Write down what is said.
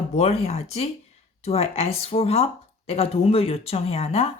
뭘 해야지? Do I ask for help? 내가 도움을 요청해야 하나?